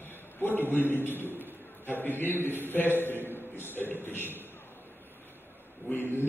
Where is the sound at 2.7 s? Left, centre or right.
Left.